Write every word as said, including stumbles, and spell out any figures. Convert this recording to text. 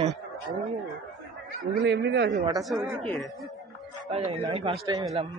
ওগুলো এমনিতে আছে, ওয়াটার শো ওইদিকে। তা জানি না, আমি ফার্স্ট টাইম এলাম।